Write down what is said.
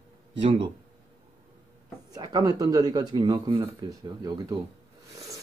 이 정도. 새까맸던 자리가 지금 이만큼이나 바뀌었어요. 여기도.